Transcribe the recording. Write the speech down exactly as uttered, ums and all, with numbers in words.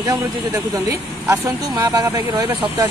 ଗଞ୍ଜାମରୁ ଯିଏ ଦେଖୁଛନ୍ତି, ଆସନ୍ତୁ, ମା ପାଖାପାଖି ରହିବେ ସପ୍ତାହ।